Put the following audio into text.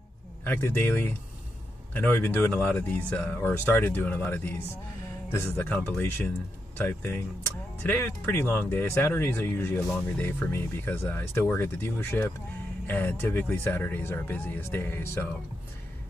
Active Daily. I know we've been doing a lot of these, or started doing a lot of these. This is the compilation type thing. Today is a pretty long day. Saturdays are usually a longer day for me because I still work at the dealership, and typically Saturdays are our busiest day. So